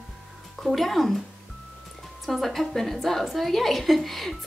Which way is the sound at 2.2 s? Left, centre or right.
Centre.